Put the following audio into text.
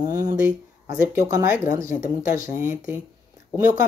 Mas é porque o canal é grande, gente, é muita gente. O meu canal.